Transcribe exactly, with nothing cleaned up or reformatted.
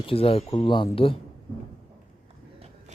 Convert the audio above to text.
sekiz ay kullandı.